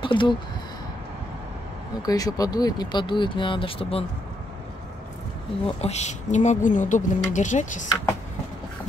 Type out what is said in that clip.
Подул. Ну-ка еще подует, не подует. Мне надо, чтобы он... Ой, не могу, неудобно мне держать сейчас.